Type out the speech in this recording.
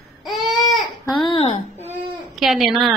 हाँ क्या लेना?